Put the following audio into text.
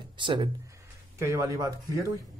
7। क्या ये वाली बात क्लियर हुई?